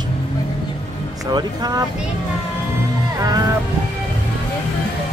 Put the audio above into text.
สวัสดีครับ สวัสดีค่ะ ครับ。